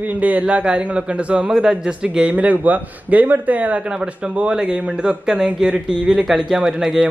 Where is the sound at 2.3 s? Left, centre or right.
Right.